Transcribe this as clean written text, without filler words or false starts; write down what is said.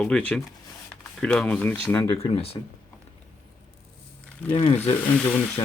Olduğu için külahımızın içinden dökülmesin. Yemimizi önce bunun içine